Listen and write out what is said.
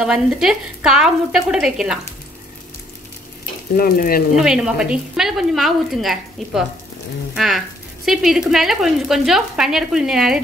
வந்துட்டு கா முட்டை கூட வைக்கலாம். இன்னொன்று வேணுமா? இன்னும் வேணுமா பாட்டி? மேலே கொஞ்சம் மாவு ஊற்றுங்க இப்போ. ஸோ இப்போ இதுக்கு மேலே கொஞ்சம் கொஞ்சம் பன்னீருக்குள்ள நிறைய.